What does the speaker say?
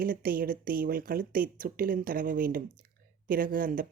தைலத்தை எடுத்து இவள் கழுத்தைச் சுற்றிலும் தடவ வேண்டும். பிறகு அந்த.